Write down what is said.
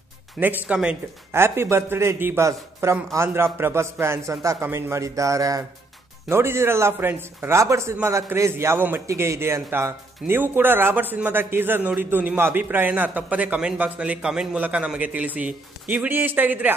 Next comment, happy birthday D Boss from Andhra Prabhas fans ಅಂತ comment ಮಾಡಿದ್ದಾರೆ. ನೋಡಿದಿರಲ್ಲ friends, Robert ಸಿನಿಮಾದ craze ಯಾವ ಮಟ್ಟಿಗೆ ಇದೆ ಅಂತ. ನೀವು ಕೂಡ ರಾಬರ್ಟ್ ಸಿನಿಮಾದ ಟೀಸರ್ ನೋಡಿದ್ದು ನಿಮ್ಮ ಅಭಿಪ್ರಾಯನ ತಪ್ಪದೆ ಕಮೆಂಟ್ ಬಾಕ್ಸ್ನಲ್ಲಿ ಕಮೆಂಟ್ ಮೂಲಕ ನಮಗೆ ತಿಳಿಸಿ. ಈ ವಿಡಿಯೋ ಇಷ್ಟ ಆಗಿದ್ರೆ.